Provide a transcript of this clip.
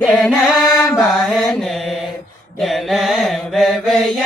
De nen mbahenev, de nen ve ve.